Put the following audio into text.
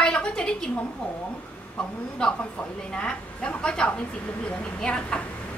เราก็จะได้กลิ่นหอมๆของดอกคำฝอยเลยนะ แล้วมันก็จะออกเป็นสีเหลืองๆอย่างเงี้ยค่ะ